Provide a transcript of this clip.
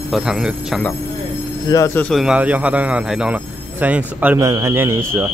和坦克强档。12次出发电话东航台东了，312门汉建临时。